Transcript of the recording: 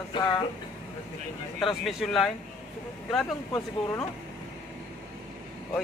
Sa transmission line. So, grabe ang kwan siguro, no?